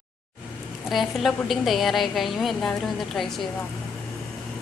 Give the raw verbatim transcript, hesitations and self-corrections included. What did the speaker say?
റാഫെല്ലോ pudding തയ്യാറായി കഴിഞ്ഞു. എല്ലാവരും ഇത് ട്രൈ ചെയ്ത് നോക്കണം.